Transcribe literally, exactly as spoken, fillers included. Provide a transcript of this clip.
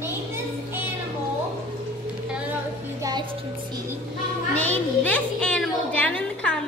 Name this animal. I don't know if you guys can see. Name this animal down in the comments.